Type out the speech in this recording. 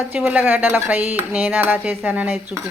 పచ్చి ఉల్లగడ్డల ఫ్రై నేను ఎలా చేశాననేది.